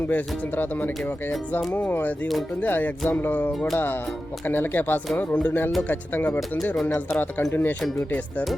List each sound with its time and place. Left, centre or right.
0.1 s speech: left